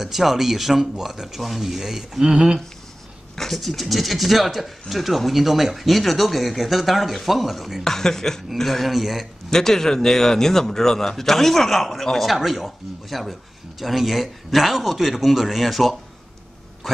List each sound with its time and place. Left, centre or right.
0.0 s a man's voice: centre
3.5 s a man's voice: centre
7.8 s a man's voice: centre
9.5 s a man's voice: centre
16.8 s a sound: centre